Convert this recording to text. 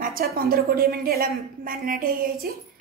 ମାଛ 15-20 ମିନିଟ୍ ହେଲା ମ୍ୟାରିନେଟ୍ ହେଇଯାଇଛି।